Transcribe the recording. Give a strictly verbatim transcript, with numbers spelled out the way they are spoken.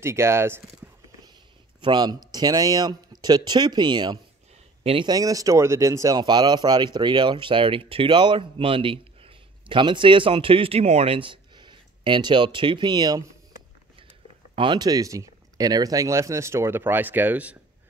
Guys, from ten A M to two P M Anything in the store that didn't sell on five dollar Friday, three dollar Saturday, two dollar Monday, come and see us on Tuesday mornings until two P M on Tuesday, and everything left in the store, the price goes.